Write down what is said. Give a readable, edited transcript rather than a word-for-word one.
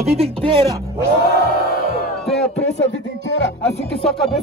Vida inteira. Tem apreço a vida inteira, assim que sua cabeça.